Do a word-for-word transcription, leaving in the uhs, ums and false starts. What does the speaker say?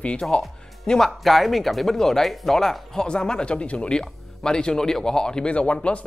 Phí cho họ. Nhưng mà cái mình cảm thấy bất ngờ đấy đó là họ ra mắt ở trong thị trường nội địa, mà thị trường nội địa của họ thì bây giờ OnePlus.